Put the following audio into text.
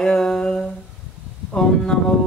Om Namo.